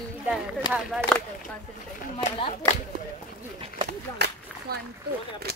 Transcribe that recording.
Have a little concentration. My last. 1, 2.